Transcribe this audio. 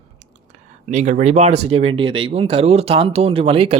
நீங்கள் வழிபாடு செய்ய வேண்டிய தெய்வம் கரூர் தான்தோன்றிமலை.